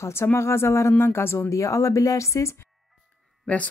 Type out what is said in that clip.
Xalça mağazalarından qazondiya ala bilərsiniz. Və